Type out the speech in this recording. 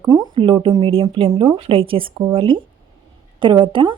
లో to medium ఫ్లేమ్లో fry చేసుకోవాలి. తర్వాత.